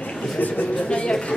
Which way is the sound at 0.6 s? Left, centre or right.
Left.